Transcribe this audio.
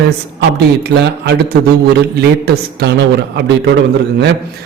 அப்டேட்டில் அடுத்தது ஒரு லேட்டஸ்டான ஒரு அப்டேட்டோட வந்திருக்குங்க.